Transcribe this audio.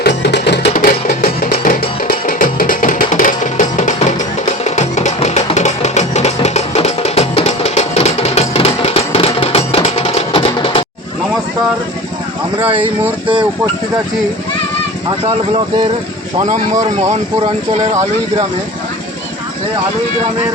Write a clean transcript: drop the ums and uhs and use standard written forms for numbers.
নমস্কার, আমরা এই মুহূর্তে উপস্থিত আছি ঘাটাল ব্লকের 6 নম্বর মোহনপুর অঞ্চলের আলুই গ্রামে। সেই আলুই গ্রামের